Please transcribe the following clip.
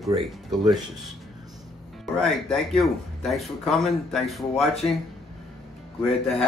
Great, delicious. All right, thank you. Thanks for coming. Thanks for watching. Glad to have.